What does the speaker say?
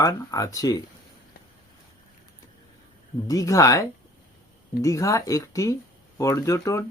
আছে। দীঘা একটি পর্যটন।